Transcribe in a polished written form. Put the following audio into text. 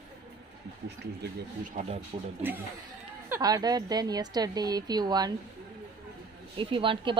Push টুস দেখবে, push harder ফোডার দেখবে। Harder than yesterday if you want, if you want के।